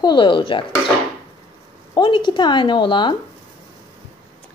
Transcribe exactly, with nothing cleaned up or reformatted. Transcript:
Kolay olacaktır. on iki tane olan.